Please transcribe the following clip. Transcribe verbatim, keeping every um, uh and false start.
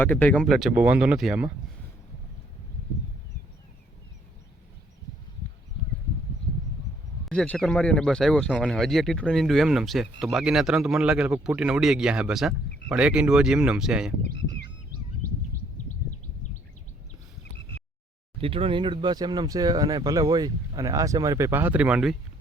બાકી ભાઈ કમ્પ્લીટ છે, બહુ વાંધો નથી આમાં. ચક્કર મારી અને બસ આવ્યો છું અને હજી એક ટીટોડાનું ઈંડું એમનેમ છે, તો બાકીના ત્રણ તો મને લાગે લગભગ ફૂટીને ઉડી ગયા હે બસ. હા, પણ એક ઈંડું હજી એમનેમ છે અહીંયા. ટીટોડાનું ઈંડું બસ એમનેમ છે અને ભલે હોય. અને આ છે મારી ભાઈ પાહતરી માંડવી.